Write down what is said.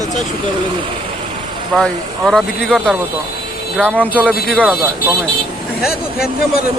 400 টাকা বলে নিবো। ভাই, ওরা বিক্রি করতে পারবো তো? গ্রাম অঞ্চলে বিক্রি করা যায় কমে। হ্যাঁ গো, খেত খামারের।